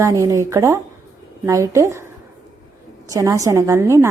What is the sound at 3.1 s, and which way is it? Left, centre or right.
A woman's voice, centre.